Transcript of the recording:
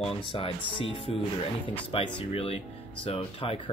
Alongside seafood or anything spicy really. So Thai curry.